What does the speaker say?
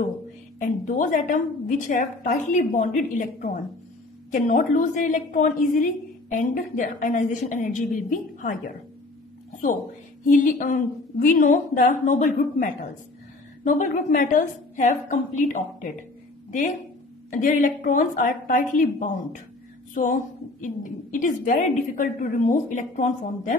And those atoms which have tightly bonded electron cannot lose their electron easily, and their ionization energy will be higher. So we know the noble group metals. Noble group metals have complete octet. Their electrons are tightly bound. So it is very difficult to remove electron from them.